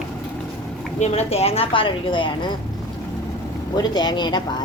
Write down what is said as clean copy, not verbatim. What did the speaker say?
ഇനി നമ്മൾ തേങ്ങാപ്പാൽ ഒഴിക്കുകയാണ്. ഒരു തേങ്ങയുടെ പാൽ.